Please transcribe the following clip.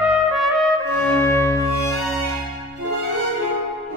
(no speech)